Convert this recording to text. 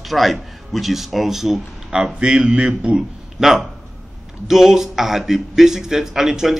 Stripe, which is also available. Now, those are the basic steps, and in 20.